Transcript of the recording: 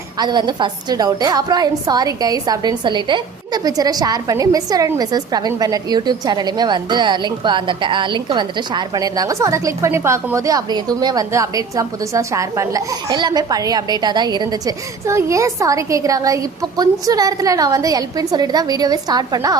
அது வந்து first doubt. அப்புறம் I'm sorry guys அப்படின்னு சொல்லிட்டு இந்த பிக்சரை ஷேர் பண்ணி Mr and Mrs Praveen Bennett YouTube சேனலையுமே வந்து லிங்க் வந்துட்டு ஷேர் பண்ணியிருந்தாங்க. ஸோ அதை கிளிக் பண்ணி பார்க்கும்போது அப்படி எதுவுமே வந்து அப்டேட்ஸ்லாம் புதுசாக ஷேர் பண்ணல, எல்லாமே பழைய அப்டேட்டாக தான் இருந்துச்சு. ஸோ ஏன் சாரி கேட்குறாங்க? இப்போ கொஞ்ச நேரத்தில் நான் வந்து எல்பின்னு சொல்லிட்டு தான் வீடியோவே ஸ்டார்ட் பண்ணேன்.